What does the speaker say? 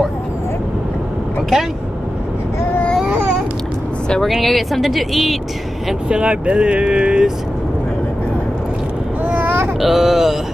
Okay. So we're going to go get something to eat and fill our bellies. Ugh.